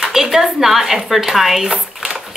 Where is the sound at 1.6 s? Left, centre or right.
Centre.